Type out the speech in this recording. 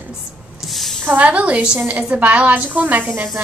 Coevolution is the biological mechanism